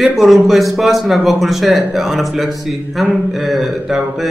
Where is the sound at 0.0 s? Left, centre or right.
Centre.